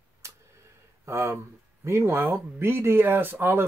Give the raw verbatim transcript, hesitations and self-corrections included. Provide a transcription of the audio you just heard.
Um, meanwhile, B D S Olive.